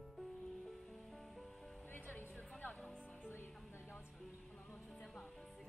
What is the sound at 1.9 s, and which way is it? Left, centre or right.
Music, left.